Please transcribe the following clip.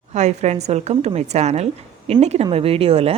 Hi friends, welcome to my channel. இன்றைக்கி நம்ம வீடியோவில்